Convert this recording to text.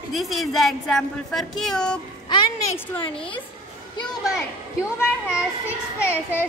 This is the example for cube. And next one is cuboid. Cuboid has 6 faces.